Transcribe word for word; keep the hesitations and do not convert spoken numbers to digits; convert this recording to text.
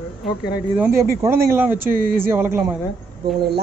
Okay, right. இது வந்து எப்படி குழந்தைங்கள்லாம் வச்சு ஈஸியாக வளர்க்கலாமா இதை? இப்போ உங்களுக்கு.